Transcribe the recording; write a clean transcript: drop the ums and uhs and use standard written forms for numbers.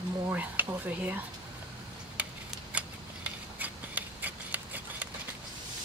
More over here.